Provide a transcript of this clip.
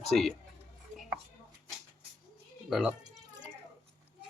ചെയ്യാം. വെള്ളം.